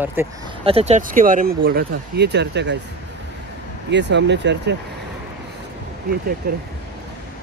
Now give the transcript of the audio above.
अच्छा, चर्च के बारे में बोल रहा था, ये चर्च है गाइस, ये सामने चर्च है, ये चेक करें।